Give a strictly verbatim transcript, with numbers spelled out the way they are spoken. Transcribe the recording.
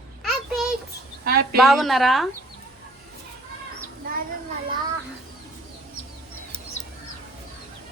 బాగున్నారా?